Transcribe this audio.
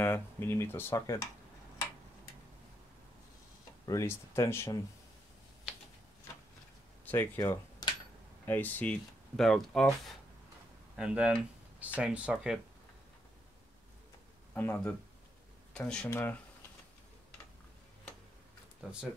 Millimeter socket. Release the tension. Take your AC belt off, and then same socket, another tensioner. That's it.